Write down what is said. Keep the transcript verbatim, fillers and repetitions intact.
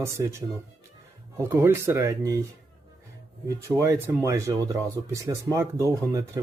Насичено. Алкоголь середній. Відчувається майже одразу. Післясмак довго не триває.